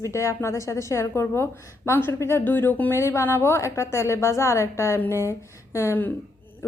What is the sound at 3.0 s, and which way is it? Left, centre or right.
A woman's voice, left.